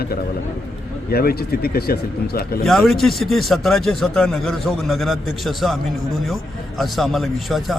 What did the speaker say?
करावा लागतो. यावेळची स्थिती कशी असेल, तुमचं आकलन? यावेळीची स्थिती 17चे 17 नगरसेवक, नगराध्यक्षसह आम्ही निवडून येऊ असा आम्हाला विश्वास आहे.